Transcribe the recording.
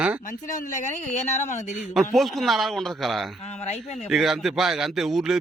మంచిగా ఉందిలే కానీ ఏ నారో మనకు తెలియదు. మరి పోసుకున్నారా ఉండదు కదా. మరి అయిపోయింది. ఇక అంతే పా, ఇక అంతే ఊర్లో.